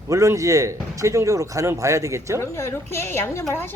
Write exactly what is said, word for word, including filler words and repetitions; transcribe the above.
물론 이제 최종적으로 간은 봐야 되겠죠? 그럼요. 이렇게 양념을 하셔.